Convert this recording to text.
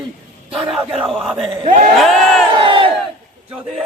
থানা ঘেরাও হবে। যদি।